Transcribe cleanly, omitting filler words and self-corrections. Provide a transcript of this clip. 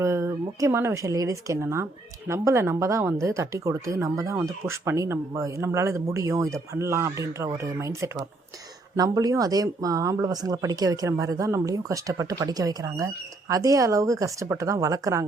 ஒரு முக்கியமான விஷயம் லேடிஸ்க்கு என்னென்னா, நம்மளை நம்ம தான் வந்து தட்டி கொடுத்து, நம்ம தான் வந்து புஷ் பண்ணி நம்மளால் இது முடியும், இதை பண்ணலாம் அப்படின்ற ஒரு மைண்ட் செட் வரணும். நம்மளையும் அதே ஆம்பளை பசங்களை படிக்க வைக்கிற மாதிரி தான் நம்மளையும் கஷ்டப்பட்டு படிக்க வைக்கிறாங்க. அதே அளவுக்கு கஷ்டப்பட்டு தான் வளர்க்குறாங்க.